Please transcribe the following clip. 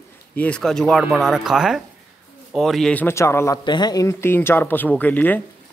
ये इसका जुगाड़ बना रखा है और ये इसमें चारा लाते हैं इन 3-4 पशुओं के लिए।